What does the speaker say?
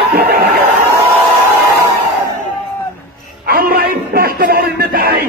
আমরা স্পষ্ট বলে দিতে চাই।